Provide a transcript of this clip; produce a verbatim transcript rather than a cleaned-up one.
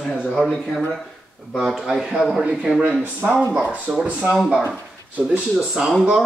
Has a Hurley camera, but I have a Hurley camera in the sound bar. So what is sound bar? So this is a sound bar.